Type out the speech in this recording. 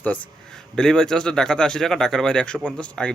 Delivery চার্জটা ঢাকাতে 80 টাকা, ঢাকার বাইরে 150। আগে।